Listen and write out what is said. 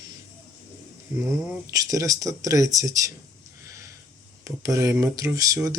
Ну, 430 по периметру всюди.